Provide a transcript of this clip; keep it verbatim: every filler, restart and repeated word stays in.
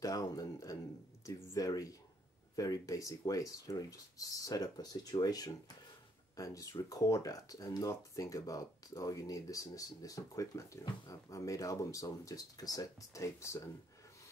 Down and, and the very, very basic ways. You know, you just set up a situation and just record that and not think about, oh, you need this and this and this equipment. You know, I, I made albums on just cassette tapes and.